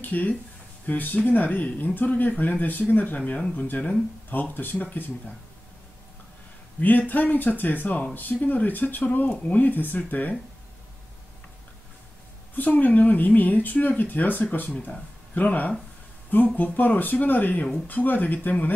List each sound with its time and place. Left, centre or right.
0.0 s speech: left
6.8 s speech: left
12.5 s speech: left